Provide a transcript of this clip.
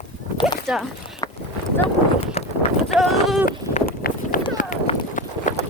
자, 점프. 가자.